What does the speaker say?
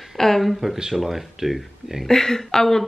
Focus your life, do. I want